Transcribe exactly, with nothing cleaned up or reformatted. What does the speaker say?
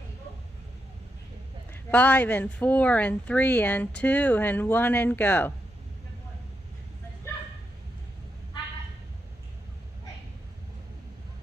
Five and four and three and two and one and go.